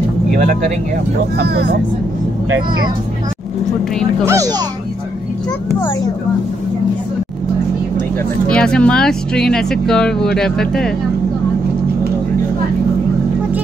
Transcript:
ये वाला करेंगे हम लोग, हम दोनों बैठ के। वो ट्रेन कवर नहीं करना। यहाँ से मस्त ट्रेन ऐसे कर्व हो रहा है, पता है।